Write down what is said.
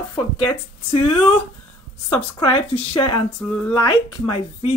Forget to subscribe, to share, and to like my video.